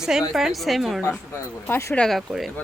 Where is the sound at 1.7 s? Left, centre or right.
Left.